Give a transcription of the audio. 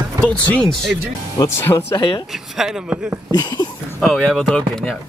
Tot ziens. Hey, wat zei je? Ik heb pijn aan mijn rug. Oh, jij wilt er ook in, ja.